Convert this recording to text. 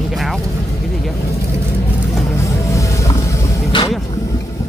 Cái áo, cái gì kia? Cái gối à?